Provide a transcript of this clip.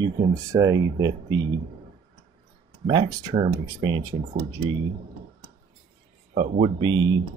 You can say that the maxterm expansion for G would be